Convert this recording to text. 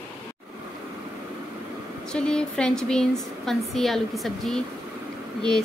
चलिए, French beans, फंसी आलू की सब्जी, ये।